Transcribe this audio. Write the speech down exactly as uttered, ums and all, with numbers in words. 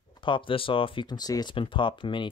Pop this off. You can see it's been popped many